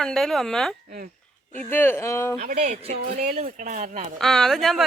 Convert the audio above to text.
ഉണ്ടേലും അമ്മ ഇത് അവിടെ ചോലയിൽ നിക്കണ കാരണം അത്. അത് ഞാൻ.